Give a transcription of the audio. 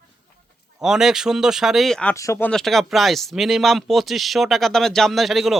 অনেক সুন্দর শাড়ি, 850 টাকা প্রাইস, মিনিমাম 2500 টাকা দামের জামদানি শাড়িগুলো।